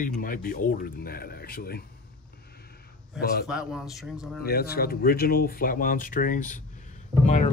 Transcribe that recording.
Might be older than that, actually. It has flatwound strings on it. Yeah, it's got the original flatwound strings, minor